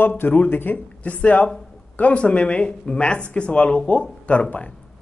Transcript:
आप जरूर देखें, जिससे आप कम समय में मैथ्स के सवालों को कर पाएँ।